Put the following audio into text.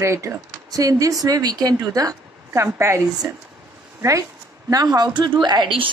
So in this way we can do the comparison, right? Now how to do addition?